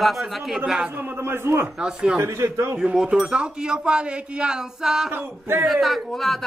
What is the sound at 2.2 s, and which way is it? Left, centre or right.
Speech, right.